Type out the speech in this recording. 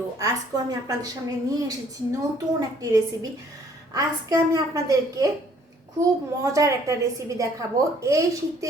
আজকে আমি আপনাদের সামনে নিয়ে এসেছি নতুন একটি রেসিপি। আজকে আমি আপনাদেরকে খুব মজার একটা রেসিপি দেখাবো। এই শীতে।